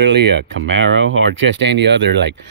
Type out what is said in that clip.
Really a Camaro or just any other like